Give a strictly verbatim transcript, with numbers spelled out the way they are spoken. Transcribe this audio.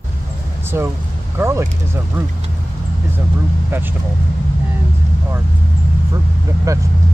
So garlic is a root, is a root vegetable, and or fruit vegetable.